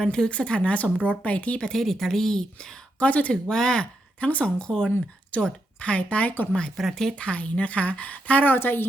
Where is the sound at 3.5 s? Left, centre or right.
Centre.